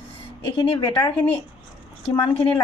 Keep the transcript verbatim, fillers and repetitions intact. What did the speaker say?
এইখিনি বেটাৰখিনি কিমানখিনি।